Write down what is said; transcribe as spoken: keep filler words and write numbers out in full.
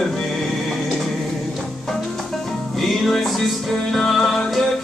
Mí. Y no existe nadie.